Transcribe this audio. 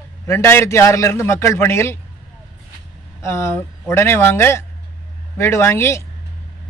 2006 மக்கள் பணியில். உடனே வாங்க, வீடு வாங்கி.